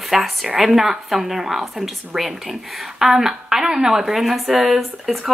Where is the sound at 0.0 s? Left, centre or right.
Centre.